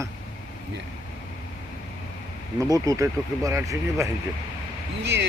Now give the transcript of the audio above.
Nie. No bo tutaj to chyba raczej nie będzie. Nie.